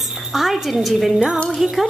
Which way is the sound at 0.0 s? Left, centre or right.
Centre.